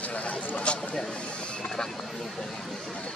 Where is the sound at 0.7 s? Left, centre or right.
Left.